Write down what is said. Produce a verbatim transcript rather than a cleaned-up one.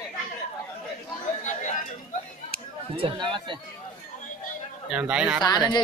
ఏమన్నా తాగినారా మరి?